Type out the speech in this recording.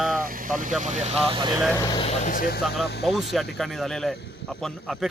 तालुक्यामध्ये हा आलेला आहे. अतिशय चांगला पाऊस या ठिकाणी झालेला आहे. आपण अपेक्षा.